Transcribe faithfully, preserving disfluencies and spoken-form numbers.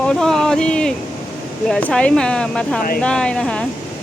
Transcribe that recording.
ท่อที่ เหลือใช้มามาทำได้นะคะ